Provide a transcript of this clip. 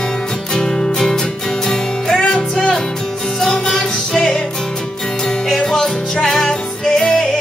Girl took so much shit, it was a travesty.